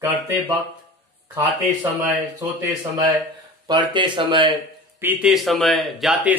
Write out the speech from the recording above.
करते वक्त, खाते समय, सोते समय, पढ़ते समय, पीते समय, जाते।